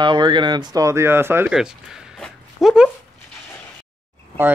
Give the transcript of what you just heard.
We're gonna install the side skirts. Whoop whoop. All right.